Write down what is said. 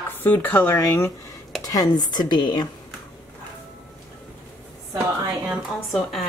Food coloring tends to be. So I am also